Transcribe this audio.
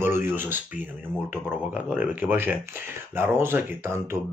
Di Rosaspina, quindi molto provocatoria, perché poi c'è la rosa che tanto